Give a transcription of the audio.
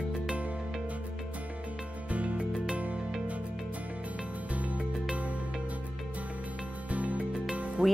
We